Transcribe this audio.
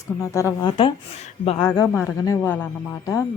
తర్వాత బాగా మరగనివ్వాలన్నమాట.